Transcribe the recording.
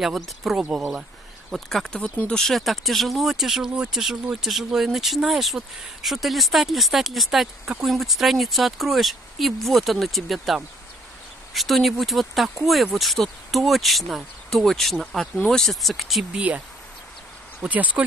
Я вот пробовала. Вот как-то вот на душе так тяжело, тяжело, тяжело, тяжело. И начинаешь вот что-то листать, листать, листать, какую-нибудь страницу откроешь, и вот оно тебе там. Что-нибудь вот такое вот, что точно, точно относится к тебе. Вот я сколько